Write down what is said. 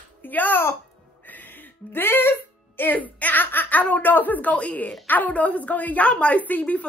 Y'all, this is, I don't know if it's gonna end. I don't know if it's gonna end. Y'all might see me for